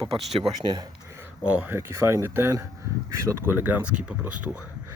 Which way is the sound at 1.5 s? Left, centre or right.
Centre.